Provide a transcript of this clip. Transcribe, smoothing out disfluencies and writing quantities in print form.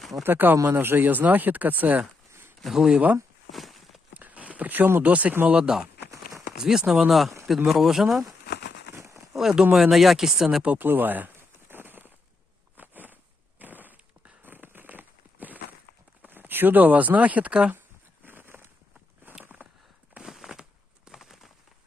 Отака в мене вже є знахідка, це глива, причому досить молода. Звісно, вона підморожена, але я думаю, на якість це не повпливає. Чудова знахідка.